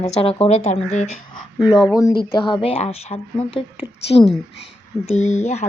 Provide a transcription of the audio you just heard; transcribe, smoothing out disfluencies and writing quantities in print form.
নাড়াচাড়া করে তার মধ্যে লবণ দিতে হবে আর স্বাদ মতো একটু চিনি দিয়ে।